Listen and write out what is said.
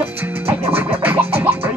(no speech)